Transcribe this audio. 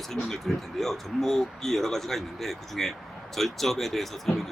설명을 드릴 텐데요. 접목이 여러 가지가 있는데 그 중에 절접에 대해서 설명을